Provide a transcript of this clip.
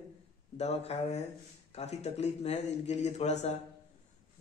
दवा खा रहे हैं, काफ़ी तकलीफ में है। इनके लिए थोड़ा सा।